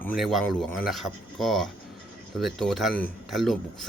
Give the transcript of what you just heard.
ในวังหลวงนะครับ ก็ สมเด็จโตท่านร่วมปลุกเส